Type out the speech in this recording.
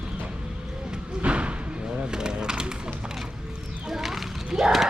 You're the best.